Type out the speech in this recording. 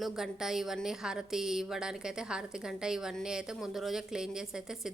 గంట ఇవన్నీ హారతి ఇవ్వడానికి అయితే హారతి గంట ఇవన్నీ అయితే ముందు రోజే క్లీన్ చేసి అయితే.